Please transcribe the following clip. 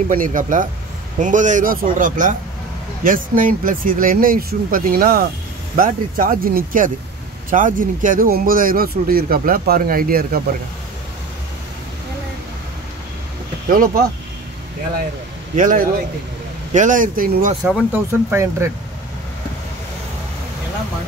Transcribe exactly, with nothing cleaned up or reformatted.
பண்ணியிருக்காப்புல. ஒம்பதாயிரரூவா சொல்கிறாப்புல. S nine plus. இதில் என்ன இஷ்யூன்னு பார்த்தீங்கன்னா பேட்ரி சார்ஜ் நிற்காது, சார்ஜ் நிற்காது. ஒம்பதாயிரரூவா சொல்லியிருக்காப்புல. பாருங்கள், ஐடியா இருக்கா பாருங்கள். எவ்வளோப்பா? ஏழாயிரம். ஏழாயிரரூவா, ஏழாயிரத்தி ஐநூறுரூவா, seven thousand five hundred. எல்லாம்.